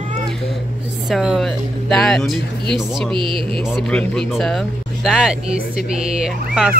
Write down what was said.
So that used to be a Supreme Pizza. That used to be Pasta.